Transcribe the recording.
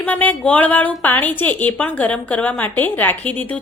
મેં ગોળવાળું પાણી છે એ પણ ગરમ કરવા માટે રાખી દીધું.